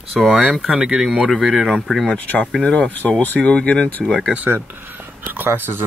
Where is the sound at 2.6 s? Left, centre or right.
Left.